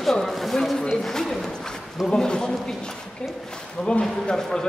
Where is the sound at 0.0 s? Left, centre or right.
Centre.